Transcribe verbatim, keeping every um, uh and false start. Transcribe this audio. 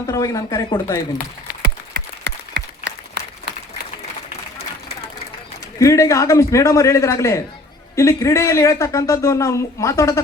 ಮುಖಾಂತರವಾಗಿ ನಾನು ಕರೆ ಕೊಡ್ತಾ ಇದ್ದೀನಿ. ಕ್ರೀಡೆಗೆ ಆಗಮಿಸಿ ಮೇಡಮ್ ಅವರು ಹೇಳಿದ್ರಾಗಲೇ, ಇಲ್ಲಿ ಕ್ರೀಡೆಯಲ್ಲಿ ಹೇಳ್ತಕ್ಕಂಥದ್ದು ನಾವು ಮಾತಾಡತಕ್ಕ.